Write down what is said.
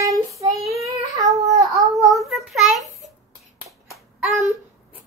I'm saying how all the price.